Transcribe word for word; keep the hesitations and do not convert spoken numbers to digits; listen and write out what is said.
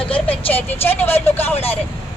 नगरपंचायतीच्या निवडणुका होणार आहेत.